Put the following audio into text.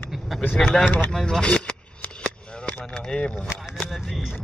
Bismillahirrahmanirrahim. Bismillahirrahmanirrahim.